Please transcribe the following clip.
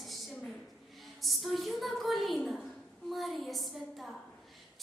Щемить. Стою на колінах, Марія свята.